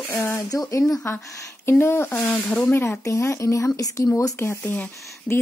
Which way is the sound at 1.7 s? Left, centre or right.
Left.